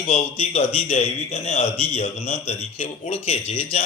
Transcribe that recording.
ભૌતિક, અધિદૈવિક અને અધિયજ્ઞ તરીકે ઓળખે છે.